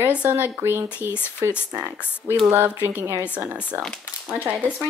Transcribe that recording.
Arizona green tea's fruit snacks. We love drinking Arizona, so want to try this?